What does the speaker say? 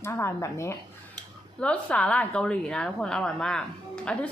หน้าตาเป็นแบบนี้ รสสาหร่ายเกาหลีนะทุกคนอร่อยมากและที่